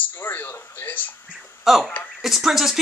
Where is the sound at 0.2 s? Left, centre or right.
Left.